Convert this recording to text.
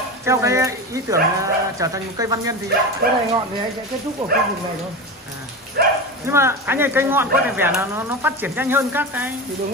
Theo cái ý tưởng trở thành một cây văn nhân thì cây này ngọn thì anh sẽ kết thúc ở khu vực này thôi. Nhưng mà anh ơi, cây ngọn có thể vẻ là nó phát triển nhanh hơn các cái. Thì đúng.